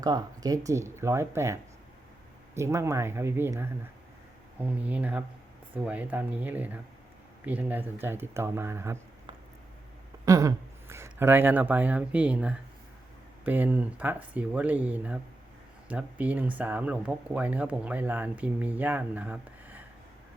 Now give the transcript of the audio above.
ก็เกจิ108อีกมากมายครับพี่ๆนะ องค์นี้นะครับ สวยตามนี้เลยนะครับ พี่ท่านใดสนใจติดต่อมานะครับ รายการต่อไปครับพี่ๆนะ เป็นพระศิวลีนะครับ นะปี13หลวงพ่อกวยนะครับผมใบลานพิมพ์มีย่ามนะครับ